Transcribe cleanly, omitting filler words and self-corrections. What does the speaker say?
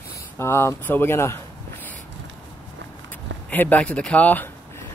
So we're gonna head back to the car.